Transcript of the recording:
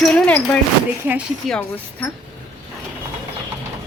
চলুন একবার দেখে আসি কি অবস্থা।